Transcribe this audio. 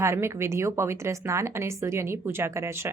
ધાર્મિક વિધિઓ, પવિત્ર સ્નાન અને સૂર્યની પૂજા કરે છે.